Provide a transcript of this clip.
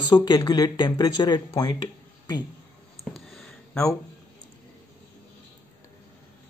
Also calculate temperature at point P. Now